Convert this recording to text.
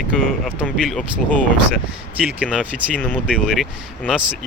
Автомобіль обслуговувався тільки на офіційному дилері. У нас.